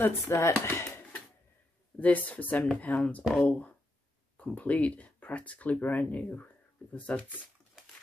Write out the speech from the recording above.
That's that. This for £70, all complete, practically brand new, because that's